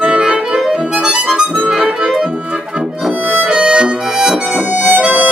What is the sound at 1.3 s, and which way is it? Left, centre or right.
Harmonica, right.